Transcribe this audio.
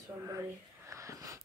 Somebody.